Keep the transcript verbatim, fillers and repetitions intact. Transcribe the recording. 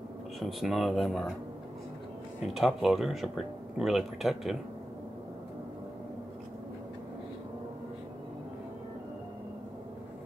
Since none of them are in top loaders or really protected.